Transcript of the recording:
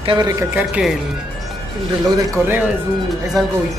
Cabe recalcar que el reloj del correo es algo